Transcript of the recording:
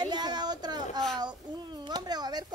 Le haga otro a un hombre o a ver.